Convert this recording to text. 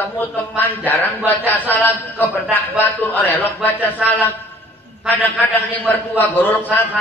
Ketemu teman jarang baca salam, kepedak batur orelok baca salam. Kadang-kadang nih mertua gorolok salam.